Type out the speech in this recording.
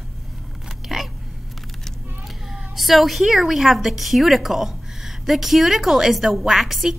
Okay. So here we have the cuticle. The cuticle is the waxy